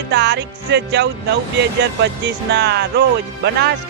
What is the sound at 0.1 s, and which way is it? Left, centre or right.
Music, right.